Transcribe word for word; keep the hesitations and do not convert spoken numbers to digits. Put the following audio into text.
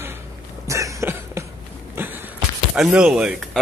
I know, like,